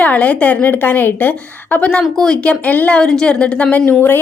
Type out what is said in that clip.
ഒരാളെ തിരഞ്ഞെടുക്കാനായിട്ട്. അപ്പോൾ നമുക്ക് ഊഹിക്കാം, എല്ലാവരും ചേർന്നിട്ട് നമ്മൾ നൂറയെ.